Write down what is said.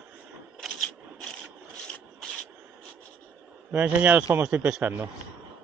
Voy a enseñaros cómo estoy pescando.